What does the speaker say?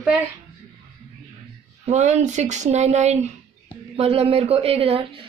पे 1699, मतलब मेरे को 1000।